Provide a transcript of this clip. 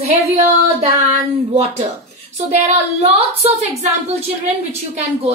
Heavier than water. So there are lots of example, children, which you can go.